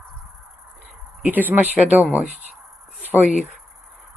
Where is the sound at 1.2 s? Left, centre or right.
Right.